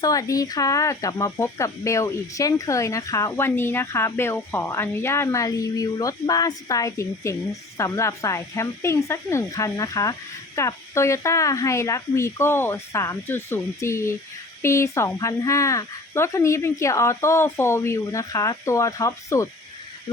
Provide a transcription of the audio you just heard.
สวัสดีค่ะ กลับมาพบกับเบลอีกเช่นเคยนะคะ วันนี้นะคะเบลขออนุญาตมารีวิวรถบ้านสไตล์เจ๋งๆสำหรับสายแคมปิ้งสักหนึ่งคันนะคะ กับ Toyota Hilux Vigo 3.0G ปี 2005 รถคันนี้เป็นเกียร์ออโต้ 4 wheel นะคะ ตัวท็อปสุด